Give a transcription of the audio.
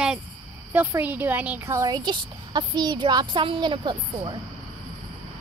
Feel free to do any color, just a few drops. I'm gonna put 4.